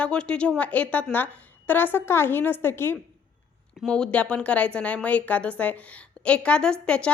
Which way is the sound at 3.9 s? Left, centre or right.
Centre.